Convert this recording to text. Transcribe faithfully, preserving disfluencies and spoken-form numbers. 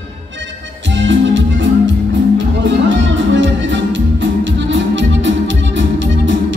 Vamos, vamos, pues.